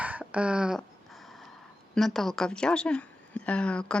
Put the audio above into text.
Наталка в'яже.